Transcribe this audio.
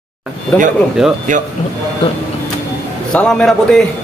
Udah mulai belum? Yuk. Yuk. Salam Merah Putih.